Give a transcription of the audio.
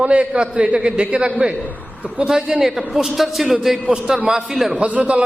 অনেক রাত্রে এটাকে ডেকে রাখবে। তো কোথায় জানি একটা পোস্টার ছিল, যে পোস্টার মাহফিলের হযরত আল্লাহ।